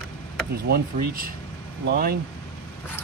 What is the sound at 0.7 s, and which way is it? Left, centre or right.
Speech, right.